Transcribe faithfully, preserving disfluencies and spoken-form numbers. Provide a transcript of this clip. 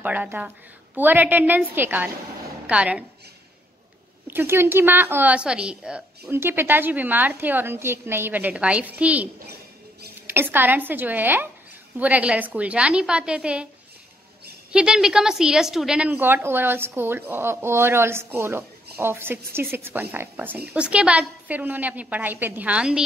पड़ा था poor attendance के कारण, क्योंकि उनकी माँ, सॉरी, उनके पिताजी बीमार थे और उनकी एक नई वेडेड वाइफ थी। इस कारण से जो है वो रेगुलर स्कूल जा नहीं पाते थे। He then become a serious student and got overall score overall score of sixty-six point five percent. उसके बाद फिर उन्होंने अपनी पढ़ाई पे ध्यान दिया।